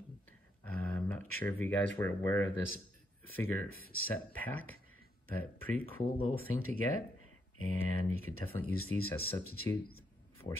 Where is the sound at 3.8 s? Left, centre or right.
Left.